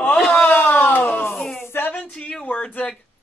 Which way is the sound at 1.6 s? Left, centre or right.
Left.